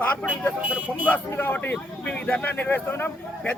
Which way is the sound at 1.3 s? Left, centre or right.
Left.